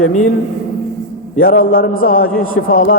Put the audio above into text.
Cemil, yaralılarımıza acil şifalar.